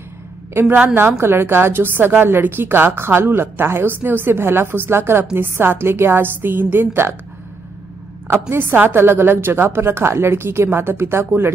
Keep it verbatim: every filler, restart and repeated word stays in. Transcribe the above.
इमरान नाम का लड़का, जो सगा लड़की का खालू लगता है, उसने उसे बहला फुसला कर अपने साथ ले गया। आज तीन दिन तक अपने साथ अलग अलग जगह पर रखा। लड़की के माता पिता को लड़की।